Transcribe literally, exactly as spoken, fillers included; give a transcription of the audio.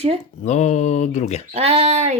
No, drugie. Ej.